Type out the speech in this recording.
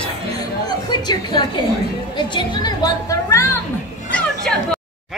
Oh, quit your clucking. The gentlemen want the rum. Don't you?